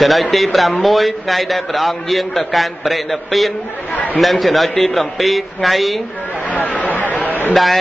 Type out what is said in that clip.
ចំណុចទី6 ថ្ងៃដែលព្រះអង្គយាងទៅកាន់បរិនិព្វាន និងចំណុចទី7 ថ្ងៃដែល